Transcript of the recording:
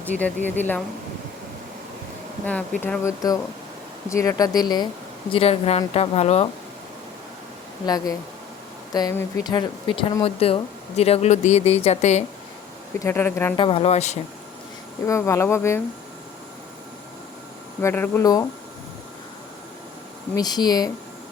জিরা দিয়ে দিলাম। পিঠার মধ্যেও জিরাটা দিলে জিরার ঘ্রাণটা ভালো লাগে, তাই আমি পিঠার মধ্যেও জিরাগুলো দিয়ে দিই যাতে পিঠাটার ঘ্রাণটা ভালো আসে। এবার ভালোভাবে ব্যাটারগুলো মিশিয়ে।